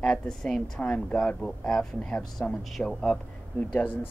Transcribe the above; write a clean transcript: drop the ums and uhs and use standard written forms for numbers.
At the same time, God will often have someone show up who doesn't